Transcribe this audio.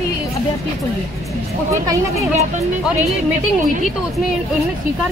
अभ्यर्थी को लिए उसमें कहीं ना कहीं और ये मीटिंग हुई थी तो उसमें उन्होंने स्वीकार।